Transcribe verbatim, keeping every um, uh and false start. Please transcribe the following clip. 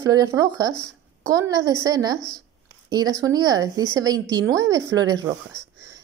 Flores rojas con las decenas y las unidades. Dice veintinueve flores rojas.